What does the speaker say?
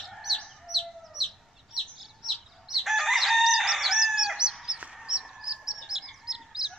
(no speech)